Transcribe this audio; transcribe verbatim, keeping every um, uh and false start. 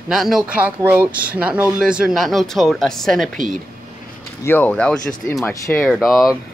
Not no cockroach, not no lizard, not no toad, a centipede. Yo, that was just in my chair, dog.